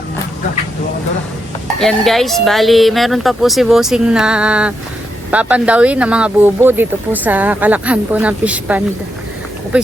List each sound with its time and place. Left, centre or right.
1.8 s speech: centre